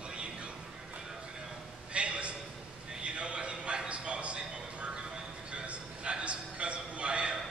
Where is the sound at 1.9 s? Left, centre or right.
Right.